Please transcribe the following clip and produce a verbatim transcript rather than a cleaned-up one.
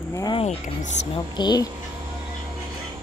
Now you can Smokey.